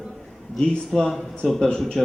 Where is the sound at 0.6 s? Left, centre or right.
Centre.